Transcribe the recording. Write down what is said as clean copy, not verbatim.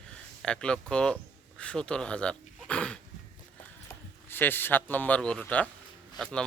1,17,000। শেষ 7 নম্বর গরুটা, 7 নম্বর।